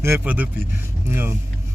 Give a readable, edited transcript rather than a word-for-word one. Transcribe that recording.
Nie po dupi. No.